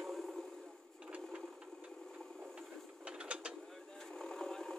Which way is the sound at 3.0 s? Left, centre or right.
Centre.